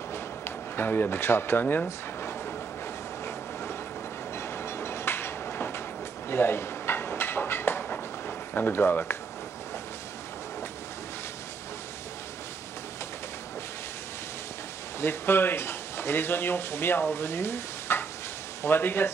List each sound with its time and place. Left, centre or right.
0.7 s speech: left
4.4 s train: left
6.2 s a sound: left
15.0 s speech: left